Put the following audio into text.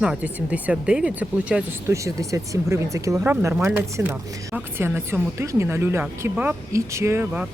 15,79, це виходить 167 гривень за кілограм, нормальна ціна. Акція на цьому тижні на люля кебаб і чевап.